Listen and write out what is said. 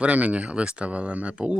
Времени виставили ми по.